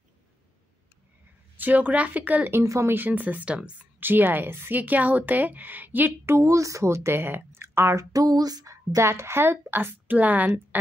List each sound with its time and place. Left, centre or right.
1.6 s a woman's voice: right
2.6 s speech: right
2.9 s a woman's voice: right
4.0 s speech: right
4.7 s a woman's voice: right
6.2 s speech: right
10.1 s a woman's voice: right